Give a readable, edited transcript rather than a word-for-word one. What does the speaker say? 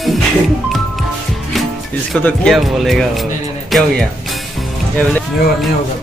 इसको तो क्या बोलेगा वो? क्या हो गया? ये बोले, नहीं होगा, नहीं होगा।